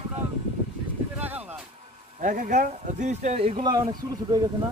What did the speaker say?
হ্যাঁ কাকা, জিনিসটা এগুলা অনেক ছোট ছোট হয়ে গেছে না?